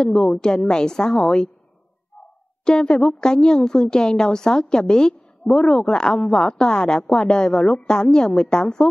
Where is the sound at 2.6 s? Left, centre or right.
Centre.